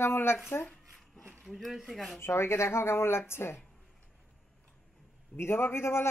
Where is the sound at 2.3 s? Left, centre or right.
Left.